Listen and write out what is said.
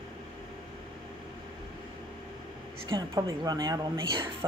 He's going to probably run out on me if